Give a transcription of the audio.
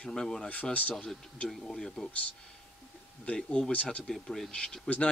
Can remember when I first started doing audiobooks, they always had to be abridged. Whereas now